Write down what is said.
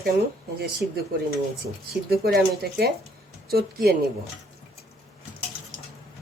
আমি এই যে সিদ্ধ করে নিয়েছি, সিদ্ধ করে আমি এটাকে চটকিয়ে নেব।